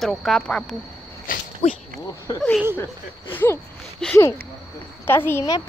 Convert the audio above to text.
4K, papu. Uy. Casi me